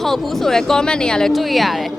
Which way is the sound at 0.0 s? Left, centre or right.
Centre.